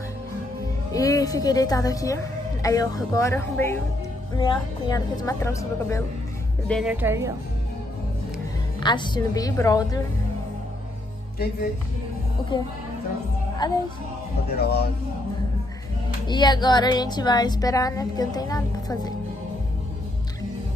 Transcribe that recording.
E fiquei deitada aqui. Aí eu agora arrumei. Minha cunhada fez uma trança no meu cabelo. E o Denner tá ali, ó. Assistindo Big Brother. Quem vê? O quê? A 10. Poderosa. E agora a gente vai esperar, né? Porque não tem nada pra fazer.